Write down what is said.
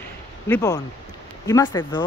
Λοιπόν, είμαστε εδώ.